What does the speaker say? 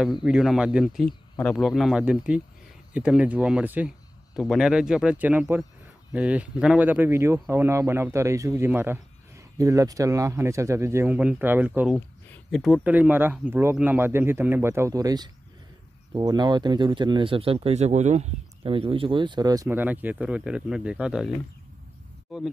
વિડીયોના માધ્યમથી, મારા બ્લોગના માધ્યમથી એ તમને જોવા મળશે. તો બન્યા રહેજો આપણા ચેનલ પર અને ઘણા બધા આપણે વિડીયો આવા નવા બનાવતા રહીશું, જે મારા લાઈફસ્ટાઈલના અને સાથે સાથે જે હું પણ ટ્રાવેલ કરું એ ટોટલી મારા બ્લોગના માધ્યમથી તમને બતાવતો રહીશ. તો નવા તમે જરૂર ચેનલને સબસ્ક્રાઈબ કરી શકો છો. તમે જોઈ શકો છો, સરસ મજાના ખેતરો અત્યારે તમને દેખાતા છે.